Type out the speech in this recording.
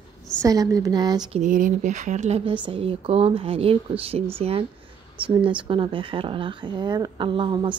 السلام البنات، كي دايرين؟ بخير؟ لاباس عليكم؟ هانيين؟ كلشي مزيان؟ نتمنى تكونوا بخير وعلى خير. اللهم.